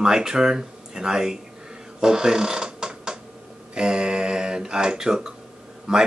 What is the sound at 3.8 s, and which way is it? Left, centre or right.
Speech, centre.